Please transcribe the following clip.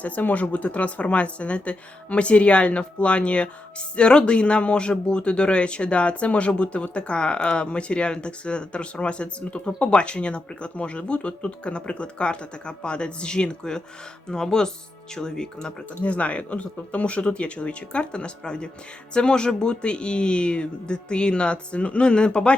Це може бути трансформація, знаєте, матеріальна в плані родина може бути, до речі, да. Це може бути от така матеріальна, так сказати, трансформація, ну, тобто побачення, наприклад, може бути. От тут, наприклад, карта така падає з жінкою, ну, або з чоловіком, наприклад, не знаю, ну, тобто, тому що тут є чоловічі карти, насправді. Це може бути і дитина, це, ну, не побачення.